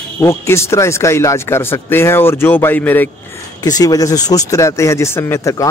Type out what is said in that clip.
वो किस तरह इसका इलाज कर सकते हैं। और जो भाई मेरे किसी वजह से सुस्त रहते हैं, जिस्म में थकान।